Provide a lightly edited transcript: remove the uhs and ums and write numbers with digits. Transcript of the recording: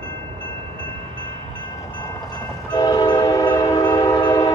(no speech)